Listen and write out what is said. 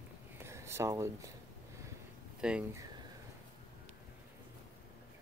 Solid thing.